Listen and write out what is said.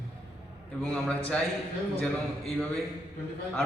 এবং আমরা চাই যেন এইভাবে।